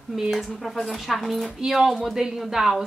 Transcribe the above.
Mesmo, pra fazer um charminho. E ó, o modelinho da Alsa.